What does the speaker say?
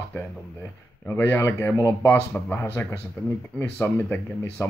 2 tuntiin, jonka jälkeen mulla on pasmat vähän sekaisin, että missä on mitäkin ja missä on.